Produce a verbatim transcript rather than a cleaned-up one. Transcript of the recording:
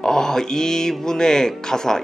아, 이분의 가사.